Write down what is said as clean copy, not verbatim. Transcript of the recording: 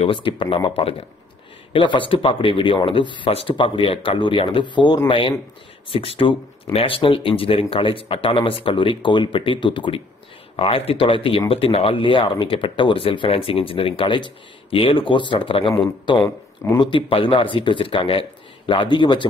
Skip பண்ணாம பாருங்க. இல்லை ஃபர்ஸ்ட் பார்க்கக்கூடிய வீடியோவானது, ஃபர்ஸ்ட் பார்க்கக்கூடிய கல்லூரியானது 4962 national engineering college autonomous கல்லூரி, கோவில்பட்டி, தூத்துக்குடி. 1984 ஆரம்பிக்கப்பட்ட ஒரு self financing engineering college. 7 course நடத்துறாங்க. மொத்தம் 316 சீட் வச்சிருக்காங்க. இல்லை அதிகபட்ச